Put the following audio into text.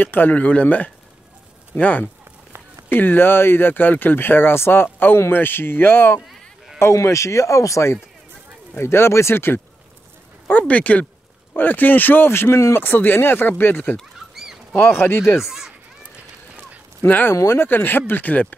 قالوا العلماء نعم، إلا إذا كان الكلب حراسة أو ماشية أو صيد. إذا بغيتي الكلب ربي كلب، ولكن شوف من المقصد يعني تربي هذا الكلب. غادي داز. نعم، وأنا كنحب الكلاب.